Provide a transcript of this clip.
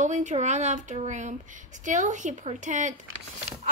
Going to run out of the room. Still, he pretended.